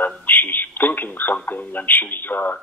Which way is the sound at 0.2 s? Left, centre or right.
Left.